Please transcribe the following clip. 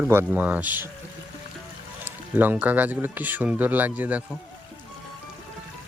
বদমাস। লঙ্কা গাছগুলো কি সুন্দর লাগছে দেখো।